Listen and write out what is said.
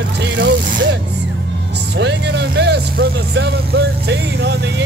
1706. Swing and a miss from the 713 on the